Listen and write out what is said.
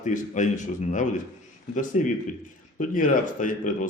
а іншого зненавидиш, даси відповідь. Тоді раб стає перед.